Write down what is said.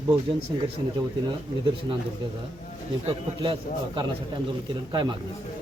बहुजन संघर्ष सेनेच्या वतीनं निदर्शन आंदोलन केलं. नेमकं कुठल्या कारणासाठी आंदोलन केलं आणि काय मागणी?